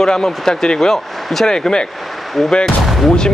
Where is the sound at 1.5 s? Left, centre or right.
Left.